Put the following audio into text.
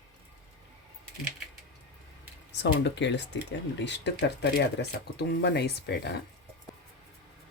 Sound ಕೇಳಿಸ್ತಿದ್ಯಾ ನೋಡಿ. ಇಷ್ಟು ತರ್ತರಿ ಆದರೆ ಸಾಕು, ತುಂಬ ನೈಸ್ ಬೇಡ.